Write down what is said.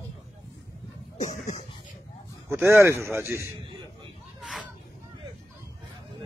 کو تیار اسور ݰاچی۔